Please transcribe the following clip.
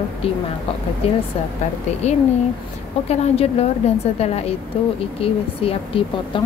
di mangkok kecil seperti ini. Oke, lanjut, lur, dan setelah itu iki wis siap dipotong.